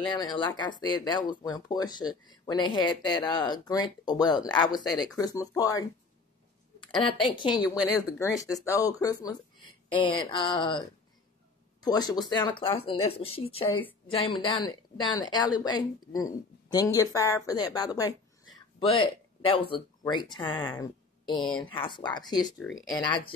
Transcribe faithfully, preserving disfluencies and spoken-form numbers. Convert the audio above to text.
Atlanta. And like I said, that was when Porsha, when they had that uh Grinch, well, I would say that Christmas party. And I think Kenya went as the Grinch that stole Christmas. And uh, Porsha was Santa Claus, and that's when she chased Jamie down the, down the alleyway. Didn't get fired for that, by the way. But that was a great time in Housewives history. And I